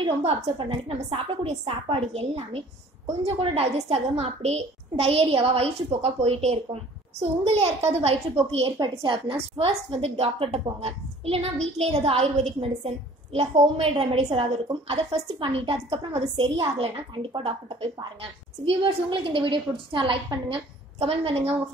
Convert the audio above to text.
ரொம்ப அப்சர்வ் பண்ணுறதுக்கு நம்ம சாப்பிடக்கூடிய சாப்பாடு எல்லாமே கொஞ்சம் கூட டைஜஸ்ட் ஆகாமல் அப்படியே டயேரியாவாக வயிற்றுப்போக்காக போயிட்டே இருக்கும். ஸோ உங்களை யாருக்காவது வயிற்றுப்போக்கு ஏற்பட்டுச்சு அப்படின்னா ஃபர்ஸ்ட் வந்து டாக்டர்கிட்ட போங்க. இல்லைனா வீட்டிலே ஏதாவது ஆயுர்வேதிக் மெடிசன் இல்லை ஹோம்மேட் ரெமடிஸ் ஏதாவது இருக்கும், அதை ஃபர்ஸ்ட் பண்ணிவிட்டு அதுக்கப்புறம் அது சரியாகலைன்னா கண்டிப்பாக டாக்டர்கிட்ட போய் பாருங்கள். ஸோ வியூவர்ஸ், உங்களுக்கு இந்த வீடியோ பிடிச்சிச்சா லைக் பண்ணுங்கள், கமெண்ட் பண்ணுங்கள், உங்கள்